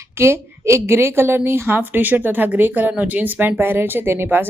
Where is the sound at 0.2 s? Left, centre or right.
Right.